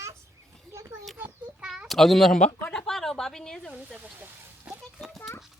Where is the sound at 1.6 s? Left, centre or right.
Centre.